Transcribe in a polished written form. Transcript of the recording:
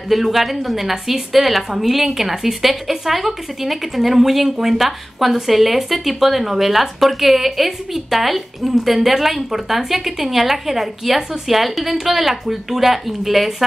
Del lugar en donde naciste, de la familia en que naciste. Es algo que se tiene que tener muy en cuenta cuando se lee este tipo de novelas, porque es vital entender la importancia que tenía la jerarquía social dentro de la cultura inglesa.